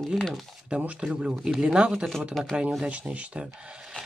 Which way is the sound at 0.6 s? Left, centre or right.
Right.